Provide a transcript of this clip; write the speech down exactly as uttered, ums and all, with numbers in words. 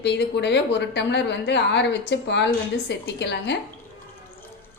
இப்போ இது கூடவே ஒரு டம்ளர் வந்து ஆற வச்சு பால் வந்து சேர்த்திக்கலாங்க.